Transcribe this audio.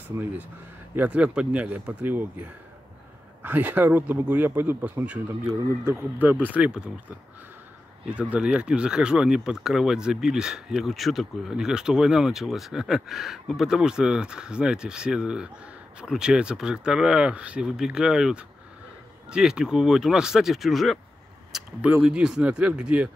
Остановились. И отряд подняли по тревоге. А я ротному говорю, я пойду посмотрю, что они там делают. Он говорит, да быстрее, потому что... И так далее. Я к ним захожу, они под кровать забились. Я говорю, что такое? Они говорят, что война началась. Ну, потому что, знаете, все включаются прожектора, все выбегают, технику выводят. У нас, кстати, в Чунже был единственный отряд, где